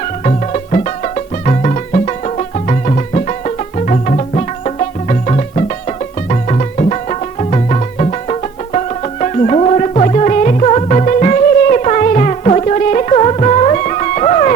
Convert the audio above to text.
মোর কচরের খোপত নাই রে পায়রা, কচরের খোপত।